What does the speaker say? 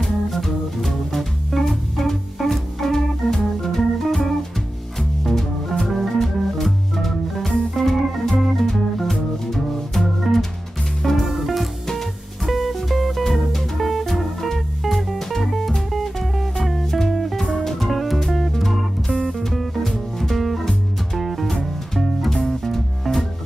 (no speech)